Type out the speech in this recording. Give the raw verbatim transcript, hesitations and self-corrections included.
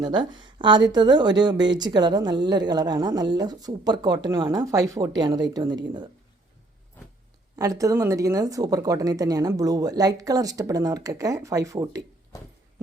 ആദ്യത്തേത് ഒരു beige colour, നല്ലൊരു കളറാണ്, നല്ല സൂപ്പർ കോട്ടനുമാണ്. ഫൈവ് ഫോർട്ടിയാണ് റേറ്റ് വന്നിരിക്കുന്നത്. അടുത്തതും വന്നിരിക്കുന്നത് സൂപ്പർ കോട്ടണിൽ തന്നെയാണ്, blue. Light colour ഇഷ്ടപ്പെടുന്നവർക്കൊക്കെ five forty.